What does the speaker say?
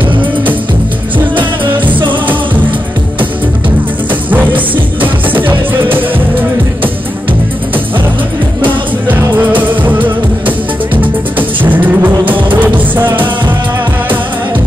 Savannah song, racing across the desert at 100 miles an hour. She was all inside.